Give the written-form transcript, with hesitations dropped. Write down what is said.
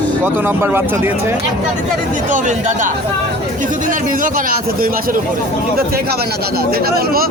কত নাম্বার বাচ্চা দিয়েছে? একটা দিতে দিতে হবে দাদা, কিছুদিনের ভিডিও করা আছে 2 মাসের উপরে, কিন্তু চেক হবে না দাদা, যেটা বলবো।